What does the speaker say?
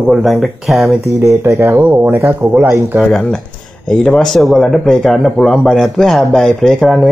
ඔයගොල්ලන්ට කැමති ඩේටා එක හෝ ඕන එකක් ඔයගොල්ලෝ අයින් කරගන්න. ඊට පස්සේ ඔයගොල්ලන්ට ප්ලේ කරන්න පුළුවන් බය නැතුව. හැබැයි ප්ලේ කරන්න.